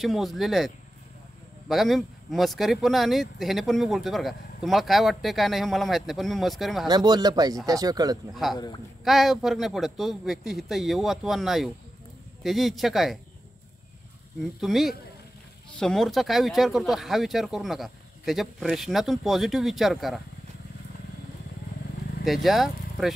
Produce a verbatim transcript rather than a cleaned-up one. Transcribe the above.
मोजलेले आहेत. बघा, मी मस्करी पण आणि ह्याने पण मी बोलतोय बरं का, तुम्हाला काय वाटतंय काय नाही हे मला माहित नाही, पण मी मस्करी नाही बोललं पाहिजे, त्याशिवाय कळत नाही. हा, काय फरक नाही पडत, तो व्यक्ती इथं येऊ अथवा नाही येऊ, त्याची इच्छा काय आहे. तुम्ही समोरचा काय विचार करतो हा विचार करू नका, त्याच्या प्रश्नातून पॉझिटिव्ह विचार करा. त्याच्या प्रश्न.